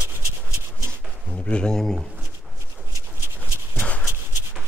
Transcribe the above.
Напряжение ми.